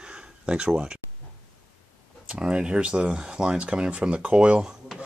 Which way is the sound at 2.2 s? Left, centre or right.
Centre.